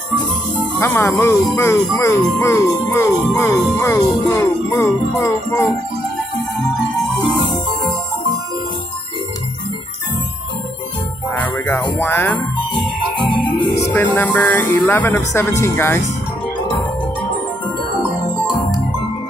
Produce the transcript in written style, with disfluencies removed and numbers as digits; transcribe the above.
Come on, move, move, move, move, move, move, move, move, move, move, move. All right, we got one. Spin number 11 of 17, guys.